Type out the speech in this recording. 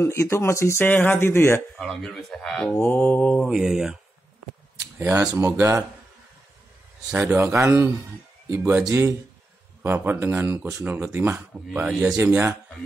Itu masih sehat itu ya? Alhamdulillah masih sehat. Oh iya ya. Ya semoga saya doakan Ibu Haji wafat dengan khusnul khotimah, Pak Haji Hasyim ya.